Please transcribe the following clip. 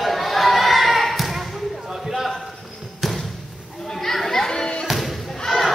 Talk it up.